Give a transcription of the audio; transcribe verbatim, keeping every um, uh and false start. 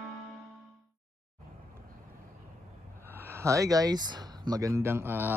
Hi guys, magandang uh,